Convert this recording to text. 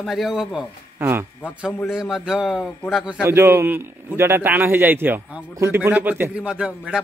ମାରିବାକୁ ହବ। ଗଛ ମୂଳେ ମଧ୍ୟ କୋଡ଼ା ଖୋସା। ଯୋଉଟା ଟାଣ ହେଇଯାଇଥିବ, ଖୁଣ୍ଟି ଫୁଣ୍ଟି ପୋତି ମଧ୍ୟ ମେଢା।